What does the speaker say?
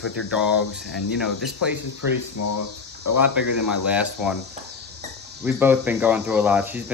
With their dogs, and you know, this place is pretty small, a lot bigger than my last one. We've both been going through a lot.